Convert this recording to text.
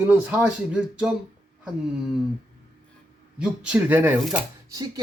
41.67 되네요. 그러니까 쉽게.